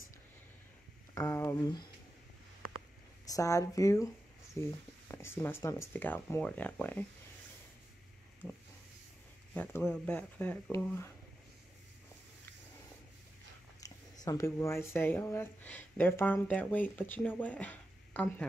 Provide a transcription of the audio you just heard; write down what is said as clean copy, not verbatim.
Side view. See, I see my stomach stick out more that way. Got the little back fat going. Some people might say, oh, they're fine with that weight, but you know what? I'm not.